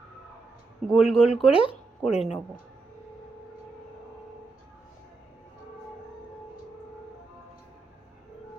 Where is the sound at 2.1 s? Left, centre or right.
Left.